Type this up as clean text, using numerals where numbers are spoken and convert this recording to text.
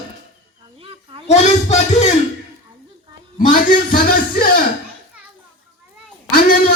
Police Patil, माजी सदस्य, अंगणवाडी.